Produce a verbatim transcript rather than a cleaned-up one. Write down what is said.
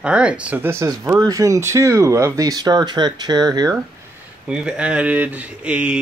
All right, so this is version two of the Star Trek chair here. We've added a